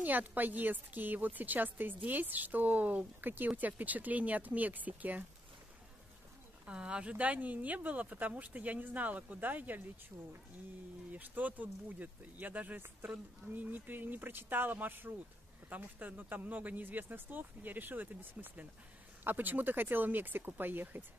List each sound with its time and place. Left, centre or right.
0.0 s a woman's voice: right
6.6 s a woman's voice: centre
11.1 s a woman's voice: right